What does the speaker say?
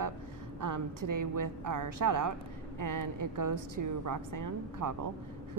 Up today with our shout out, and it goes to Roxanne Caughell,